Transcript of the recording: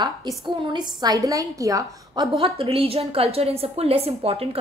इसको उन्होंने साइडलाइन किया और बहुत रिलीजन, कल्चर, इन सबको लेस इंपॉर्टेंट।